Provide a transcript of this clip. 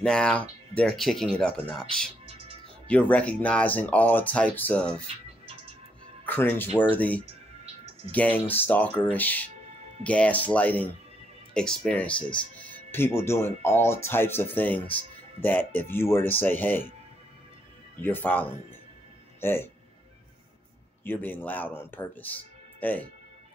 Now they're kicking it up a notch. You're recognizing all types of cringeworthy, gang stalkerish, gaslighting experiences. People doing all types of things that if you were to say, hey, you're following me. Hey, you're being loud on purpose. Hey,